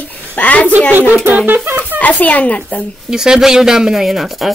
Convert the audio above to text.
But actually, I'm not done. Actually, I'm not done. You said that you're done, but now you're not.